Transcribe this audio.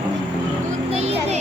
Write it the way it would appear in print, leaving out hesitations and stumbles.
दूध नहीं है।